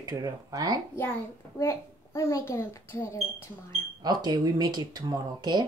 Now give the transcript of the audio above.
Potato, right? Yeah, we're making a potato tomorrow. Okay, we make it tomorrow, okay?